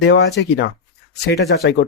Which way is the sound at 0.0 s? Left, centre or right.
Left.